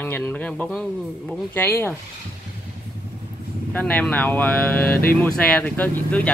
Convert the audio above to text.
Nhìn cái bóng cháy. Các anh em nào đi mua xe thì cứ.